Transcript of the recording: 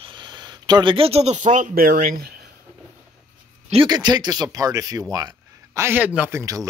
So to get to the front bearing, you can take this apart if you want. I had nothing to